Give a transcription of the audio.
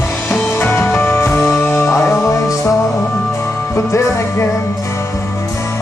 I always thought, but then again.